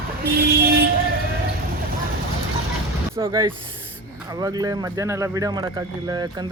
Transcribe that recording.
So guys, ಅವಾಗಲೇ ಮಧ್ಯಾಹ್ನ ಎಲ್ಲ ವೀಡಿಯೋ ಮಾಡೋಕ್ಕಾಗಲಿಲ್ಲ, ಯಾಕಂದರೆ.